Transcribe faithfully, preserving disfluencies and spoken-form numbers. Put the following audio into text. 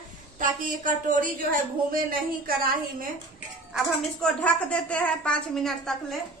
ताकि ये कटोरी जो है घूमे नहीं कढ़ाई में। अब हम इसको ढक देते हैं पाँच मिनट तक ले।